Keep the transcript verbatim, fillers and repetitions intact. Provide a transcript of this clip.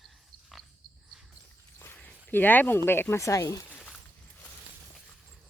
พี่ได้บ่งแบกมาใส่